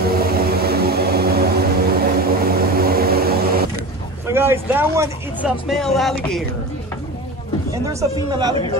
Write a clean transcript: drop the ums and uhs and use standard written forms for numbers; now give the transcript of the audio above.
So guys, that one, it's a male alligator. And there's a female alligator.